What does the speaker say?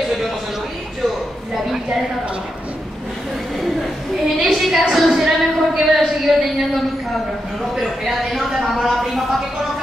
Eso yo no se lo he dicho. La Villa de Cacao. En ese caso será mejor que vaya a seguir ordeñando mis cabras. No, no, pero espérate, no te vamos a la prima para que conozca.